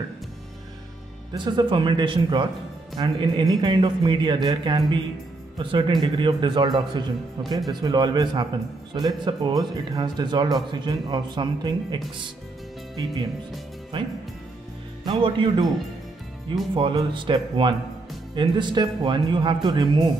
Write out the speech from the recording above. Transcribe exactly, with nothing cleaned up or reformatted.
This is the fermentation broth, and in any kind of media there can be a certain degree of dissolved oxygen. Okay, this will always happen. So let's suppose it has dissolved oxygen of something X P P M, fine. Now what you do, you follow step one. In this step one, you have to remove